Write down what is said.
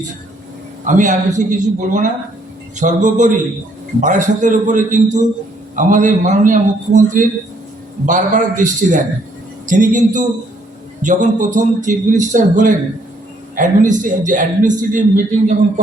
আমি আর বেশি কিছু বলবো না। সর্বোপরি বারাসাতের উপরে কিন্তু আমাদের মাননীয় মুখ্যমন্ত্রীর বারবার দৃষ্টি দেন। তিনি কিন্তু যখন প্রথম চিফ মিনিস্টার হলেন, অ্যাডমিনিস্ট্রেটিভ মিটিং যখন।